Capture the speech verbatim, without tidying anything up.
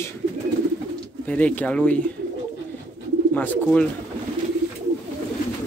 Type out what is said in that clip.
Perechea lui, mascul.